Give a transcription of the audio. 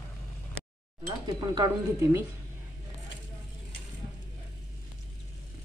ते पण काढून घेते मी.